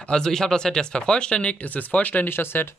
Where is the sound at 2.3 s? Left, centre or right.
Left.